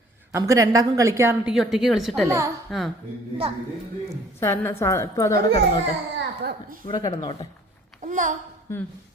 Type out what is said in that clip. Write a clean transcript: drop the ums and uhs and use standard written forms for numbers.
നമുക്ക് രണ്ടാക്കും കളിക്കാറുണ്ട്, ഈ ഒറ്റയ്ക്ക് കളിച്ചിട്ടല്ലേ. ആ സാറിന് ഇപ്പൊ അതവിടെ കിടന്നോട്ടെ, ഇവിടെ കിടന്നോട്ടെ.